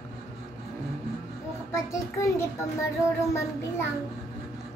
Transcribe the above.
Yung kapatid ko hindi pa marunong mambilang.